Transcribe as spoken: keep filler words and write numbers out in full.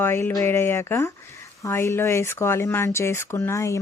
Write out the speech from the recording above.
Oil వేడయ్యాక ఆయిల్లో వేసుకోవాలి మనం చేసుకున్న ఈ.